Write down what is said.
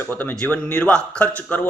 શકો. તમે જીવન નિર્વાહ ખર્ચ કરવો.